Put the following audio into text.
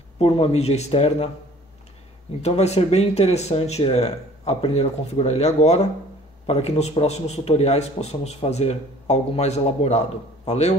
por uma mídia externa. Então vai ser bem interessante aprender a configurar ele agora, para que nos próximos tutoriais possamos fazer algo mais elaborado. Valeu?